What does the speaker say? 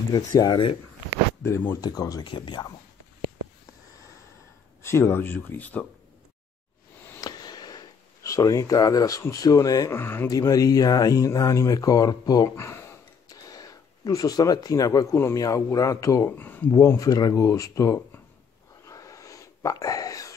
Ringraziare delle molte cose che abbiamo. Sia lodato Gesù Cristo. Solennità dell'Assunzione di Maria in anima e corpo. Giusto stamattina qualcuno mi ha augurato buon Ferragosto, ma